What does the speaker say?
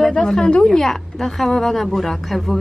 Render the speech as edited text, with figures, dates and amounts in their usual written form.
We dat gaan doen? Ja, dan gaan we wel naar Burak. Hebben we